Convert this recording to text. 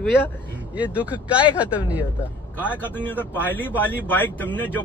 भैया ये दुख काय खत्म नहीं होता? काय खत्म नहीं होता। पहली वाली बाइक तुमने जो।